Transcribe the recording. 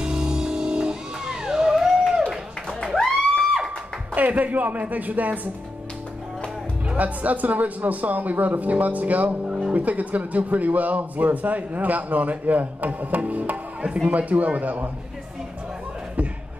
Hey, thank you all, man. Thanks for dancing. That's an original song we wrote a few months ago. We think it's going to do pretty well. We're tight now. Counting on it, yeah. I think we might do well with that one. Yeah.